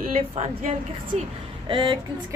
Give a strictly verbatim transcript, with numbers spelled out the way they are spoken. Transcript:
Les fans ديالك أختي. آه كنت.